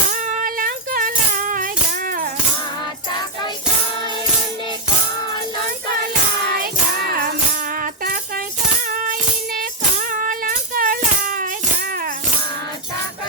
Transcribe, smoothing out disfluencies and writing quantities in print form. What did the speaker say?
કલંક લાગ્યા. માતા કૈકેયીને કલંક લાગ્યા. માતા કૈકેયીને કલંક લાગ્યા. માતા.